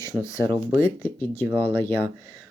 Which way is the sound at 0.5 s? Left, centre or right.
Centre.